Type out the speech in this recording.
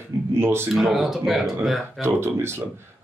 Nosi nogo, Aha, no, to pa ja, to pa ne? ja. To mislim.